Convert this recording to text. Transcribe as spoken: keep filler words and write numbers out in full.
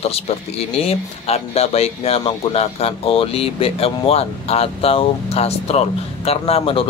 Seperti ini, Anda baiknya menggunakan oli B M satu atau Castrol, karena menurut